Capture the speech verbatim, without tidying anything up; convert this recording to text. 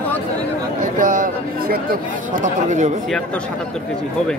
এটা ছিয়াত্তর সাতাত্তর কেজি হবে। ছিয়াত্তর সাতাত্তর কেজি হবে।